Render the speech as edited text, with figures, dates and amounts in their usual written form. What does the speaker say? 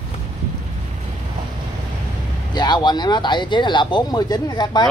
Dạ hoành em nói tại vị trí này là 49 các bác.